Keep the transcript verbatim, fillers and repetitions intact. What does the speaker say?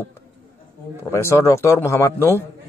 Profesor Doktor Muhammad Nuh.